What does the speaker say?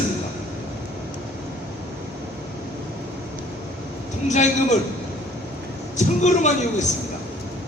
통상임금을 청거로만 이용했습니다.